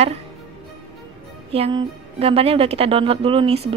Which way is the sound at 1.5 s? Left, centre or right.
Right.